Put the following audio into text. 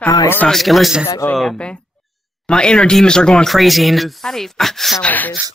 Alright, Sasuke, listen. My inner demons are going crazy and How do you sound like this?